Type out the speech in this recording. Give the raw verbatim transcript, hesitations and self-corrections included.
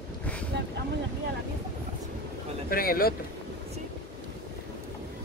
La, vamos a la mía, la mía. Pero en el otro. Sí.